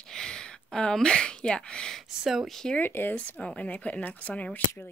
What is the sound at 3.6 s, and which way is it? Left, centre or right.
Speech, left.